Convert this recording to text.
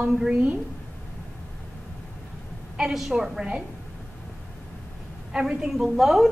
Green and a short red. Everything below